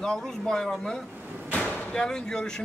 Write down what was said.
Navruz Bayramı gəlin görüşünü.